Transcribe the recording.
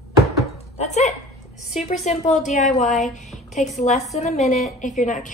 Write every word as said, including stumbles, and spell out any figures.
That's it. Super simple D I Y. Takes less than a minute if you're not